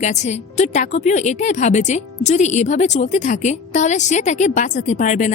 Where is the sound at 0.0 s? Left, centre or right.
Left.